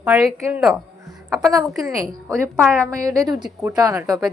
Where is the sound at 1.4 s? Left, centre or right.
Centre.